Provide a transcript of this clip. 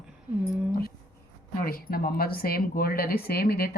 ನೋಡಿ, ನಮ್ಮ ಅಮ್ಮದು same ಗೋಲ್ಡಲ್ಲಿ same ಇದೇ.